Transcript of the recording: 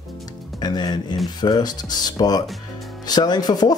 And then in first spot, selling for